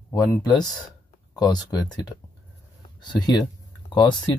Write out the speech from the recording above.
1 plus cos square theta. So here cos theta.